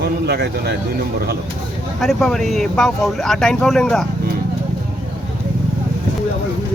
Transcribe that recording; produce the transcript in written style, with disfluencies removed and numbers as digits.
লাগাইতো না, 2 নম্বর ভালো। আরে বাবা রে, বাউ ফাউল আর ডাইন ফাউল লেংরা। হুম।